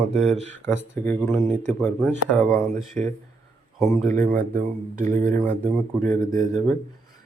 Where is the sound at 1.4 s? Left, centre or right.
Right.